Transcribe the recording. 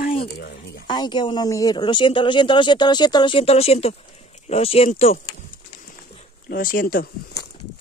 Ay, ay, que un hormiguero. Lo siento, lo siento, lo siento, lo siento, lo siento, lo siento. Lo siento. Lo siento.